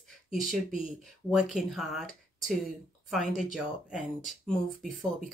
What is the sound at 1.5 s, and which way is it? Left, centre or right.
Speech, centre.